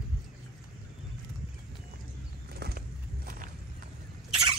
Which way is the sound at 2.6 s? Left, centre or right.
Right.